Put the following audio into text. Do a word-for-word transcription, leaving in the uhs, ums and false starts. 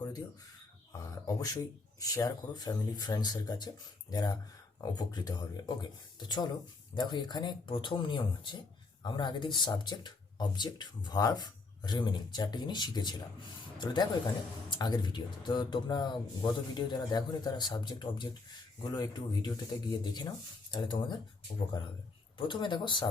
করে দিও আর অবশ্যই শেয়ার করো ফ্যামিলি ফ্রেন্ডসের কাছে, যারা উপকৃত হবে। ওকে, তো চলো দেখো, এখানে প্রথম নিয়ম হচ্ছে, আমরা আগের দিন subject, object, verb, remaining চারটে জিনিস শিখেছিলাম। তাহলে দেখো এখানে আগের ভিডিওতে, তো তোমরা গত ভিডিও যারা দেখোনি তারা সাবজেক্ট অবজেক্টগুলো একটু ভিডিওটাতে গিয়ে দেখে নাও, তাহলে তোমাদের উপকার হবে। প্রথমে দেখো।